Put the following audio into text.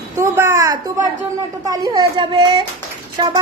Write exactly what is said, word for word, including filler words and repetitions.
তুবা, তুবার জন্য একটা তালি হয়ে যাবে সবাই।